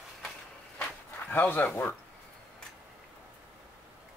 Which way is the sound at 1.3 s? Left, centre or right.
Left.